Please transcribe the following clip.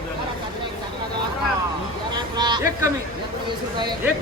11, 11, 11, 11, 18, एक कमी. 19 रुपये. एक.